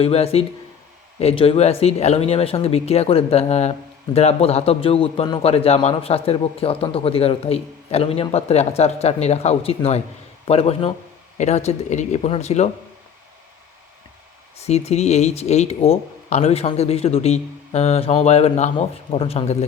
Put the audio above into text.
জৈব অ্যাসিড অ্যালুমিনিয়ামের সঙ্গে বিক্রিয়া করে দ্রাব্য ধাতব যৌগ উৎপন্ন করে, যা মানব স্বাস্থ্যের পক্ষে অত্যন্ত ক্ষতিকারক। তাই অ্যালুমিনিয়াম পাত্রে আচার চাটনি রাখা উচিত নয়। পরের প্রশ্ন, এটা হচ্ছে এই প্রশ্নটা ছিল C3H8O আণবিক সংকেত বিশিষ্ট দুটি সমবায়বের নাম ও গঠন সংকেত।